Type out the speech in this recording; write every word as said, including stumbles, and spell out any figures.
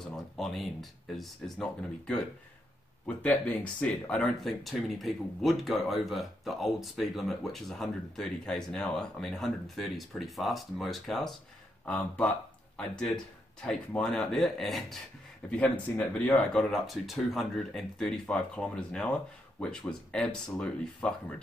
On, on end is, is not gonna be good. With that being said, I don't think too many people would go over the old speed limit, which is a hundred and thirty k's an hour. I mean, a hundred and thirty is pretty fast in most cars, um, but I did take mine out there, and if you haven't seen that video, I got it up to two hundred and thirty-five kilometers an hour, which was absolutely fucking ridiculous.